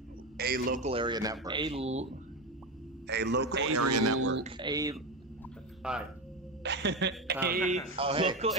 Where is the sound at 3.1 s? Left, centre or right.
Right.